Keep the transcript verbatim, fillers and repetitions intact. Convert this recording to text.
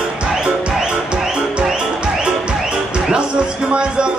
Lasst uns gemeinsam.